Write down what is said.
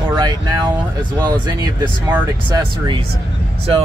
Right now, as well as any of the smart accessories. So.